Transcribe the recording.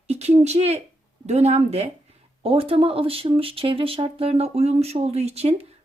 İkinci dönemde ortama alışılmış, çevre şartlarına uyulmuş olduğu için